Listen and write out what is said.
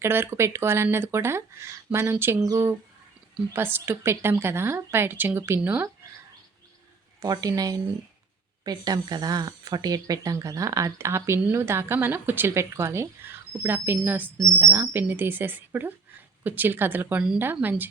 ఎక్కడి వరకు పెట్టుకోవాలన్నది కూడా మనం చెంగు ఫస్ట్ పెట్టాం కదా, బయట చెంగు పిన్ను 49 పెట్టాం కదా, 48 పెట్టాం కదా, ఆ పిన్ను దాకా మనం కుర్చీలు పెట్టుకోవాలి. ఇప్పుడు ఆ పిన్ను వస్తుంది కదా, పిన్ను తీసేసి ఇప్పుడు కుర్చీలు కదలకుండా మంచి.